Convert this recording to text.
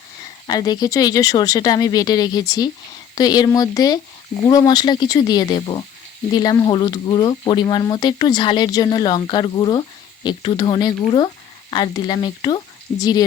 আর দেখেছো এই যে সর্ষেটা আমি বেটে রেখেছি, তো এর মধ্যে গুঁড়ো মশলা কিছু দিয়ে দেব। দিলাম হলুদ গুঁড়ো পরিমাণ মতো, একটু ঝালের জন্য লঙ্কার গুঁড়ো, একটু ধনে গুঁড়ো, আর দিলাম একটু জিরে।